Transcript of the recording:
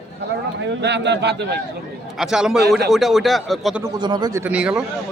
না, তার বাদে ভাই। আচ্ছা আলম ভাই, ওইটা কতটুকু ওজন হবে যেটা নিয়ে গেল?